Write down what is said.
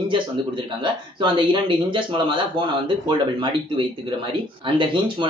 Hinges வந்து கொடுத்துருக்காங்க. So அந்த இரண்டு ஹிஞ்சஸ் மூலமா தான் போனை வந்து ஃபோல்டபிள் மடித்து வைத்துக்கிற மாதிரி அந்த ஹிஞ்ச் மூலமா.